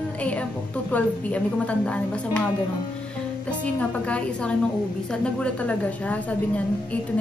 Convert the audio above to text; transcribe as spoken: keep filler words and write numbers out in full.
A M to twelve P M, hindi ko matandaan, basta mga ganon. Tapos yun nga, pagka sa akin ng O B, nagulat talaga siya. Sabi niya, eight to